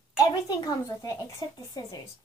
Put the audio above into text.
Everything comes with it except the scissors.